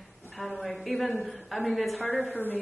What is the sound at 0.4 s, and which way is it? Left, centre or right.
Speech, centre.